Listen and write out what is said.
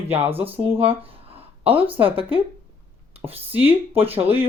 Заслуга. Але все-таки всі почали.